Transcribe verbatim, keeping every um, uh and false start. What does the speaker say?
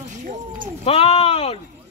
Foul!